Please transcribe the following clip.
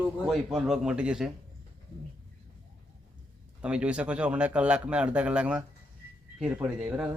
કોઈ પણ રોગ મટી જશે. તમે જોઈ શકો છો, હમણાં કલાકમાં, અડધા કલાકમાં ફેર પડી જાય, બરાબર.